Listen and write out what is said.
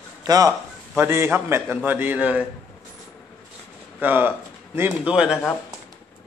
ก็พอดีครับแมทกันพอดีเลย ก็นิ่มด้วยนะครับ